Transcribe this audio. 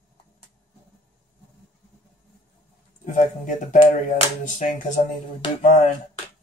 If I can get the battery out of this thing, because I need to reboot mine.